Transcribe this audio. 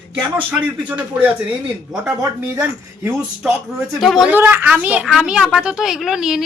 কেন শাড়ির পিছনে পড়ে আছেন? এই নিন, ভটাভট নিয়ে যান, হিউজ স্টক রয়েছে। তো বন্ধুরা, আমি আপাতত এগুলো নিয়ে।